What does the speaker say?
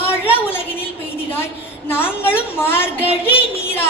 வாழ உலகினில் பெய்திடாய் நாங்களும் மார்கழி நீரா.